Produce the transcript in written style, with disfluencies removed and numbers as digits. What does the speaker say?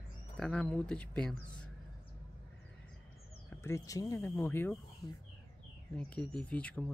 Tá na muda de penas. A pretinha, né, morreu, né, naquele vídeo que eu mostrei.